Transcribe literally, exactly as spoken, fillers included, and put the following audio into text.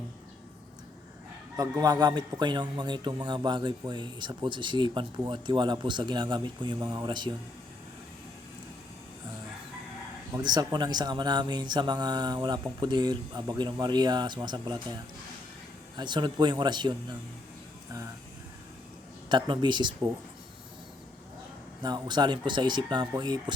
Pag gumagamit po kayo ng mga itong mga bagay po ay isa po sa isipan po at tiwala po sa ginagamit po yung mga orasyon. Uh, magdasal po ng isang ama namin sa mga wala pong poder, Aba Ginoong Maria, sumasampalataya. At sunod po yung orasyon ng uh, tatlong bisis po na usalin po sa isip na po.